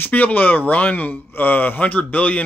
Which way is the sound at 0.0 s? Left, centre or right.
Left.